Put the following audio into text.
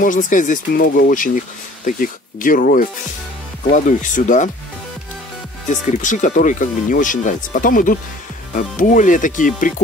Можно сказать, здесь много очень их таких героев. Кладу их сюда. Те скрепыши, которые как бы не очень нравятся. Потом идут более такие прикольные.